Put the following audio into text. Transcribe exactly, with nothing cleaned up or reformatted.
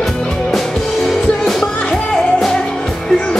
Take my hand.